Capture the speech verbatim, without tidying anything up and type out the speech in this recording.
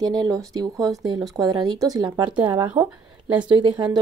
Tiene los dibujos de los cuadraditos y la parte de abajo la estoy dejando.